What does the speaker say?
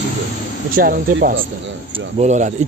3,5 tepasida. Bo'laveradi.